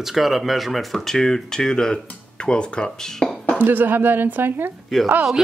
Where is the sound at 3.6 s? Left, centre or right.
Right.